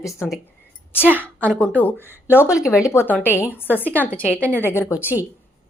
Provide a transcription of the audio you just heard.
అనిపిస్తుంది. ఛ అనుకుంటూ లోపలికి వెళ్ళిపోతుంటే శశికాంత్ చైతన్య దగ్గరకు వచ్చి,